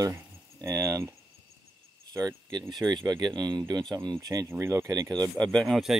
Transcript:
And start getting serious about doing something, changing, relocating, because I've been, I'll tell you.